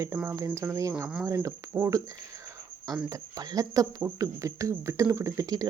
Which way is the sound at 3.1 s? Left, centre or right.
Right.